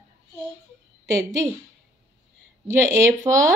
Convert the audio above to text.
Teddy. ଝିଅ, ଏ for.